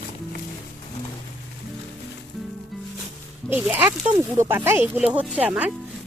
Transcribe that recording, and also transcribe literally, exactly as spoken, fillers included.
এই যে একদম গুঁড়ো পাতা, এগুলো হচ্ছে আমার।